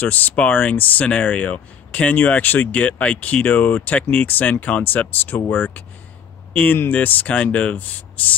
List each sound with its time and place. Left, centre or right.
0.0 s speech: left